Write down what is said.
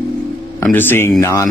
I'm just seeing non.